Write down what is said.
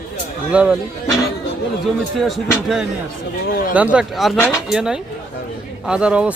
ধুলাবালি। জমি থেকে শুধু উঠে নিয়ে আসছে। দাম তো আর নাই, ইয়ে নাই, আদার অবস্থা।